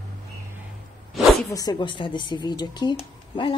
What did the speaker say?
E se você gostar desse vídeo aqui, vai lá.